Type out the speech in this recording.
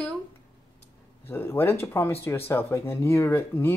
So why don't you promise to yourself, like the New